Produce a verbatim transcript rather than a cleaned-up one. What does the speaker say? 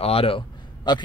Auto. Up